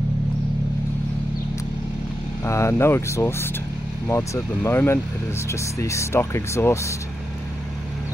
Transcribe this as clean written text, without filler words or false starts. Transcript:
No exhaust mods at the moment, it is just the stock exhaust.